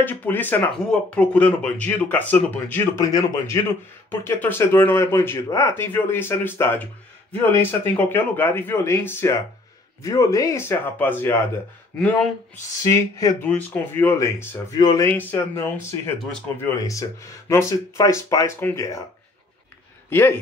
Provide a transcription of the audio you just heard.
De polícia na rua procurando bandido, caçando bandido, prendendo bandido, porque torcedor não é bandido. Ah, tem violência no estádio. Violência tem em qualquer lugar e violência, rapaziada, não se reduz com violência. Violência não se reduz com violência. Não se faz paz com guerra. E é